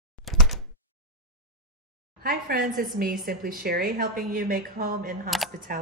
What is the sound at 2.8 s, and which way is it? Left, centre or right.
A woman's voice, right.